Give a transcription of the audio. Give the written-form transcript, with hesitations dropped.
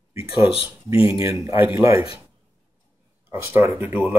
Because being in IDLife, I've started to do a